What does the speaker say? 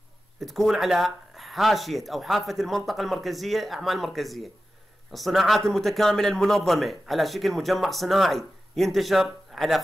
تكون على حاشية أو حافة المنطقة المركزية، أعمال مركزية. الصناعات المتكاملة المنظمة على شكل مجمع صناعي ينتشر على.